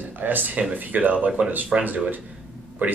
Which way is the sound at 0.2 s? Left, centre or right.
Right.